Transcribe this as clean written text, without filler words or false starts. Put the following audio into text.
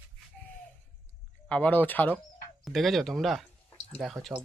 আবারও ছাড়ো, দেখেছো তোমরা? দেখো চপ।